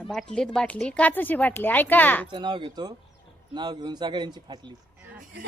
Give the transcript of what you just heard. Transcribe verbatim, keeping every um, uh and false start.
बाटलीत बाटली, काचची बाटली, ऐका. मयुरीचं नाव घेतो, नाव घेऊन सगळ्यांची फाटली.